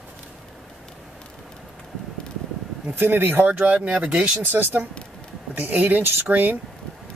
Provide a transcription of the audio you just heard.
Infiniti hard drive navigation system with the 8-inch screen.